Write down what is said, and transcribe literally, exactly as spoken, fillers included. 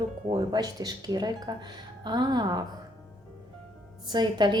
Рукою. Бачите, шкіра яка. Ах, це італійська.